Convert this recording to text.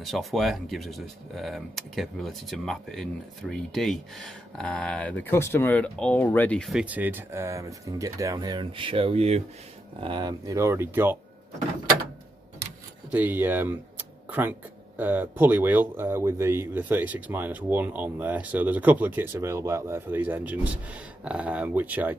The software and gives us the capability to map it in 3D. The customer had already fitted, if I can get down here and show you, he'd already got the crank pulley wheel with the 36-1 on there. So there's a couple of kits available out there for these engines, which I